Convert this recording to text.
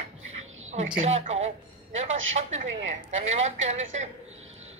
मैं क्या कहूँ, मेरे पास शब्द नहीं है धन्यवाद कहने से।